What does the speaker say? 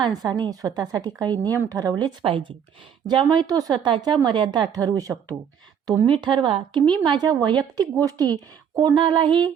माणसाने स्वतःसाठी काही नियम ठरवलेच पाहिजे, ज्यामुळे तो स्वतःच्या मर्यादा ठरवू शकतो. तुम्ही ठरवा की मी माझ्या वैयक्तिक गोष्टी कोणालाही.